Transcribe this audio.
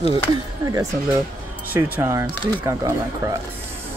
Look, I got some little shoe charms. These gonna go on my Crocs.